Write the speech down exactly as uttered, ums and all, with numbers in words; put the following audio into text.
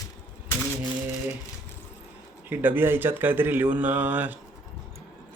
आणि हे ही डबी आहे, याच्यात काहीतरी लिहून.